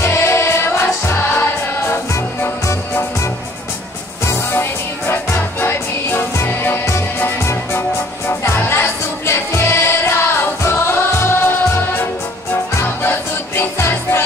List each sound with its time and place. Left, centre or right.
0.0 s music: left
4.3 s music: left